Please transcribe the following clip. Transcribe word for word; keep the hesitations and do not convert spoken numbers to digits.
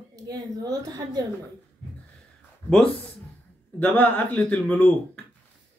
جاهز. هو ده تحدي ولا إيه؟ بص، ده بقى أكلة الملوك.